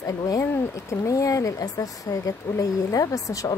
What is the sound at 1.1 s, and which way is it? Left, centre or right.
Speech, left.